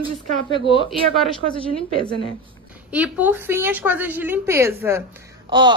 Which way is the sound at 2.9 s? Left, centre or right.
Centre.